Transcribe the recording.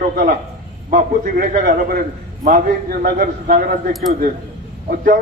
टोकाला बापू थिगळेच्या घरापर्यंत मागे नगराध्यक्ष होते. त्या.